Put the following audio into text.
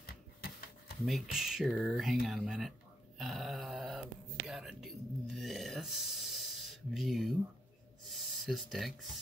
Make sure, hang on a minute. Gotta do this. View, Systex.